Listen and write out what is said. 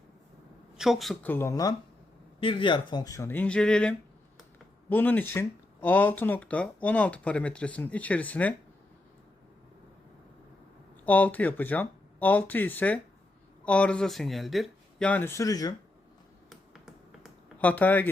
Çok sık kullanılan bir diğer fonksiyonu inceleyelim. Bunun için A6.16 parametresinin içerisine 6 yapacağım. 6 ise arıza sinyalidir. Yani sürücüm hataya.